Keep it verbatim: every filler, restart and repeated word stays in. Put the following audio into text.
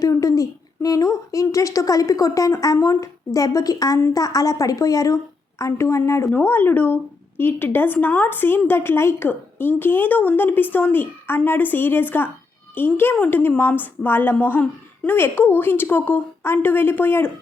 ఉంటుంది. నేను ఇంట్రెస్ట్తో కలిపి కొట్టాను అమౌంట్, దెబ్బకి అంతా అలా పడిపోయారు అంటూ అన్నాడు. నో అల్లుడు, it does not seem that like, ఇంకేదో ఉందనిపిస్తోంది అన్నాడు సీరియస్గా. ఇంకేముంటుంది మామ్స్, వాళ్ళ మొహం, నువ్వు ఎక్కువ ఊహించుకోకు అంటూ వెళ్ళిపోయాడు.